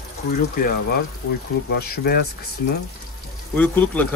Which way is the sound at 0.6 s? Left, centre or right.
Left.